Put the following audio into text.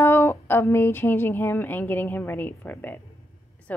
Of me changing him and getting him ready for bed. So.